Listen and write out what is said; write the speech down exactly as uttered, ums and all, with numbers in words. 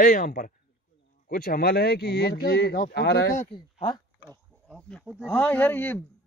है यहाँ पर कुछ अमल है कि ये ये आ रहा है। हाँ आपने खुद हाँ यार ये।